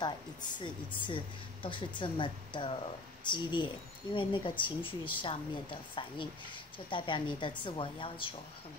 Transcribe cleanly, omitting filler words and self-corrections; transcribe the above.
到一次一次都是这么的激烈，因为那个情绪上面的反应，就代表你的自我要求很。